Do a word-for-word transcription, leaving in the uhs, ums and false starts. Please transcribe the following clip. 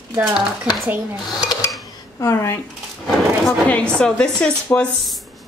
The container. All right. Okay, so this is what's.